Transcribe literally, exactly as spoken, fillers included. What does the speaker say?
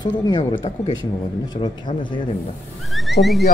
소독약으로 닦고 계신 거거든요. 저렇게 하면서 해야 됩니다. 거북이야.